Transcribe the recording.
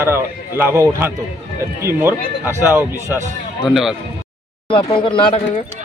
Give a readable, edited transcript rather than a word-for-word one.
ଲାଭ ଉଠାନ୍ତୁ, ଏତିକି ମୋର ଆଶା ଆଉ ବିଶ୍ୱାସ। ଧନ୍ୟବାଦ। ଆପଣଙ୍କର ନାଁଟା କହିବେ?